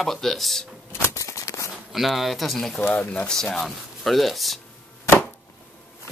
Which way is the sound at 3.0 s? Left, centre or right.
Left.